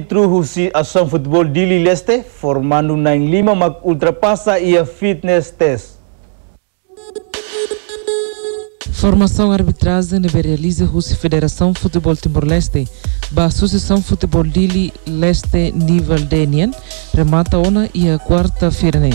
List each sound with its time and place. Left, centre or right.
0.1 s a man's voice: left
7.2 s music: left
9.8 s speech: left